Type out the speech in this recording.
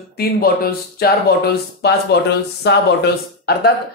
3 bottles, 4 bottles, 5 bottles, 6 bottles, अर्थात.